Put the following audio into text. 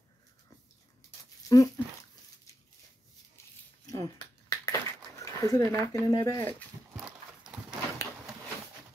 Is it a napkin in that bag?